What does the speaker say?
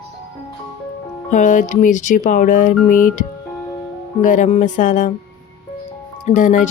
हळद, मिरची पावडर, मीठ, गरम मसाला, धना.